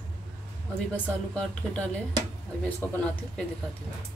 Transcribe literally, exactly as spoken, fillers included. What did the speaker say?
अभी बस आलू काट के डाले, अभी मैं इसको बनाती हूँ फिर दिखाती हूँ।